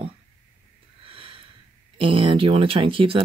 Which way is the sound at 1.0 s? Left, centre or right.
Right.